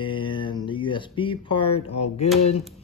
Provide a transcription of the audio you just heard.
And the USB part, all good.